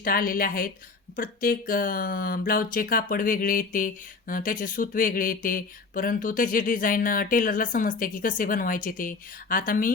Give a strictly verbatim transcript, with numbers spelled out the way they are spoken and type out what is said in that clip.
आलेले आहेत. प्रत्येक ब्लाऊजचे कापड वेगळे येते, त्याचे सूत वेगळे येते, परंतु त्याचे डिझाईन टेलरला समजते की कसे बनवायचे ते. आता मी.